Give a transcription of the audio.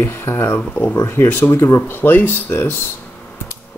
Have over here. So we could replace this.